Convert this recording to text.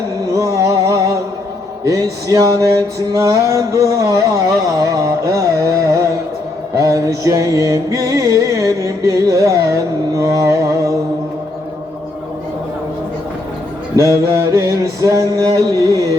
Var. İsyan etme, dua et, her şeyi bir bilen var. Ne verirsen eli.